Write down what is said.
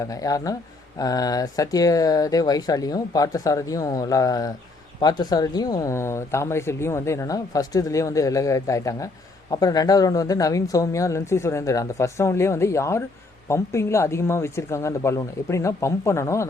யாருன்னா சத்யதேவ் வைஷாலியும் பார்த்தசாரதியும் தாமரை செல்வியும் வந்து என்னென்னா ஃபஸ்ட்டு இதுலேயே வந்து எலிமினேட் ஆகிட்டாங்க. அப்புறம் ரெண்டாவது ரவுண்டு வந்து நவீன், சௌமியா, லின்சி சுரேந்தர். அந்த ஃபர்ஸ்ட் ரவுண்ட்லேயே வந்து யார் பம்பிங்கில் அதிகமாக வச்சுருக்காங்க அந்த பலூன், எப்படின்னா பம்ப் பண்ணணும்.